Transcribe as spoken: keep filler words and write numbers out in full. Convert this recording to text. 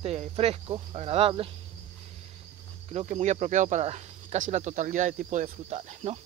Fresco, agradable. Creo que muy apropiado para casi la totalidad de tipo de frutales, ¿no?